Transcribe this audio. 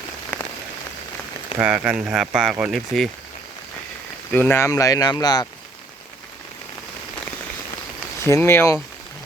พากันหาปลาก่อน FC ดูน้ำไหลน้ำหลาก เห็นแมว